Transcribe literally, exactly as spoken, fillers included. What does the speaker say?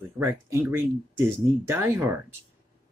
Correct, angry Disney diehards.